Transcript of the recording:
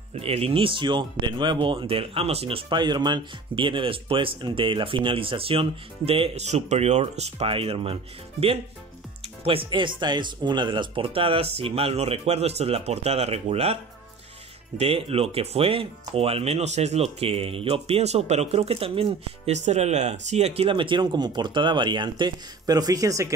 El inicio de nuevo del Amazing Spider-Man viene después de la finalización de Superior Spider-Man. Bien, pues esta es una de las portadas, si mal no recuerdo, esta es la portada regular de lo que fue, o al menos es lo que yo pienso, pero creo que también esta era la... Sí, aquí la metieron como portada variante, pero fíjense que